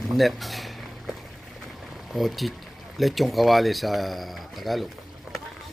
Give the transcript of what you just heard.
Net. O lechong kawali sa Tagalog.